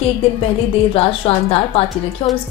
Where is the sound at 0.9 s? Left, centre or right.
Left.